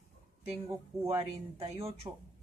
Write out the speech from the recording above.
Tengo 48.